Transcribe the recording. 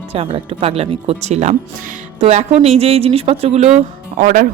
আমরা একটু পাগলামি করছিলাম। তো এখন এই যে এই জিনিসপত্রগুলো অর্ডার।